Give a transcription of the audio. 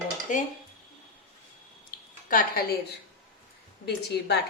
মধ্যে কাঁঠালের বিচির বাটা।